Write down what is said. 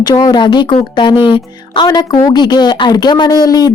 ಜೋರಾಗಿ ಕೂಗ್ತಾನೆ. ಅವನ ಕೂಗಿಗೆ ಅಡ್ಗೆ ಮನೆಯಲ್ಲಿ.